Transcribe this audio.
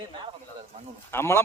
நம்மளாம்.